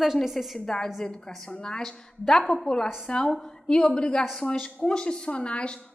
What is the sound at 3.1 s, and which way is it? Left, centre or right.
A woman's voice, centre.